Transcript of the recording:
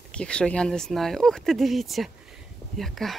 Таких, що я не знаю. Ух ти, дивіться, яка.